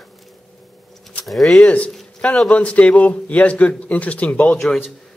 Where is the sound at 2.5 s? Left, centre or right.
Left.